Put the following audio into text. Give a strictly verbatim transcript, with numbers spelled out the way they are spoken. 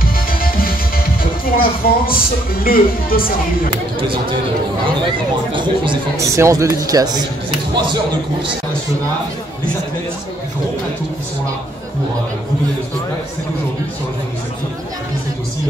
Pour la France, le deux cents. De plaisanter, de, vraiment un gros gros effort. Séance de dédicace. Avec, je vous disais, trois heures de course nationale, les athlètes, les gros plateaux qui sont là pour euh, vous donner le spectacle. C'est aujourd'hui sur la journée de samedi. Et puis c'est aussi.